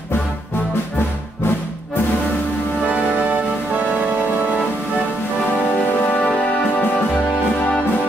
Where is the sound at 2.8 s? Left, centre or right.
Right.